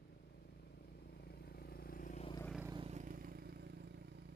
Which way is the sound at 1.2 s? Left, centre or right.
Left.